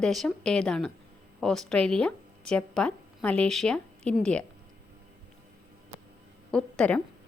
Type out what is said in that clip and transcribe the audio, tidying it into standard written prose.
ദേശം ഏതാണ്? Australia, Japan, Malaysia, India. ഉത്തരം.